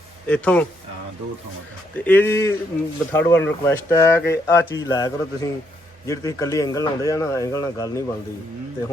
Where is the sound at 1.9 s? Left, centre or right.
Centre.